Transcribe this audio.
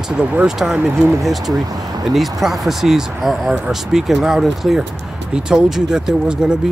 To the worst time in human history, and these prophecies are speaking loud and clear. He told you that there was going to be